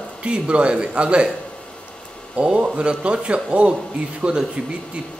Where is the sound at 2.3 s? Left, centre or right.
Right.